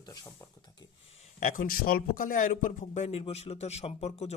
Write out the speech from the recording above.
সম্পর্ক থাকে। এখন স্বল্পকালে আয়ের উপর ভোগ ব্যয়ের নির্ভরশীলতার সম্পর্ক।